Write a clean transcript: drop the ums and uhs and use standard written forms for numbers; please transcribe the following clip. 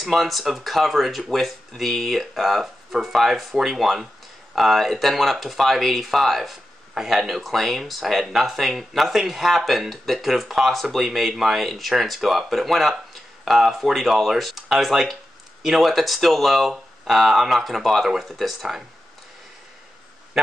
Months of coverage with the for $541. It then went up to $585. I had no claims. I had nothing. Nothing happened that could have possibly made my insurance go up, but it went up $40. I was like, you know what, that's still low. I'm not going to bother with it this time.